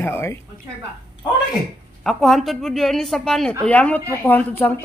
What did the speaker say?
Oy. Oh, lagi. Ako hantod po diyan ni sa panit. Uyamot po ko hantod sang.